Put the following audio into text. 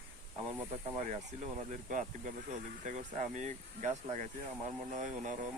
আমার মতো কামারি আসছিল, ওনাদেরকেও আর্থিকভাবে সহযোগিতা করছে। আমি গাছ লাগাইছি, আমার মনে হয় ওনারাও।